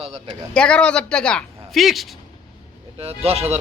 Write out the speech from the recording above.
হাজার টাকা। 11,000 টাকা ফিক্সড। এটা 10,000।